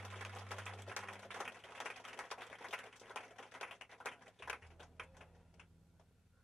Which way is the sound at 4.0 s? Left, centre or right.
Centre.